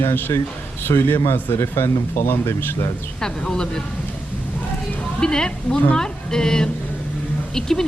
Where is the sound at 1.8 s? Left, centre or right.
Left.